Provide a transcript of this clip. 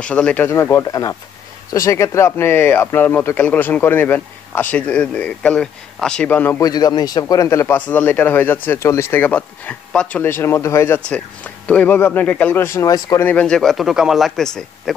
10,000 litre জন্য god enough. তো সেক্ষেত্রে আপনি আপনার মতো ক্যালকুলেশন করে নেবেন। 80 বা 90 যদি আপনি হিসাব করেন তাহলে 5,000 লিটার হয়ে যাচ্ছে, 40 থেকে 45-এর মধ্যে হয়ে যাচ্ছে। তো এইভাবে আপনি একটা ক্যালকুলেশন ওয়াইজ করে নেবেন যে এতটুকু আমার লাগতেছে।